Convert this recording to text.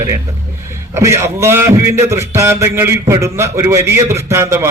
വരേണ്ടത്. അപ്പൊ ഈ അള്ളാഹുവിന്റെ ദൃഷ്ടാന്തങ്ങളിൽ പെടുന്ന ഒരു വലിയ ദൃഷ്ടാന്തമാണ്.